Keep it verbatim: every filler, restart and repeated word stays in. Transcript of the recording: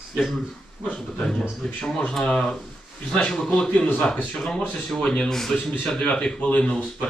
Як можна питання? Якщо можна, відзначили колективний захист Чорноморця сьогодні, ну, до сімдесят дев'ятої хвилини у